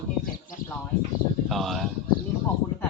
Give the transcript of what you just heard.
นี่เสร็จเรียบร้อย อ๋อ นี่เขาบอกบริษัท